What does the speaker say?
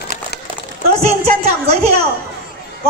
Tôi xin trân trọng giới thiệu.